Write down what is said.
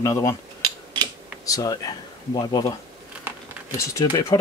Another one. So why bother? Let's just do a bit of product.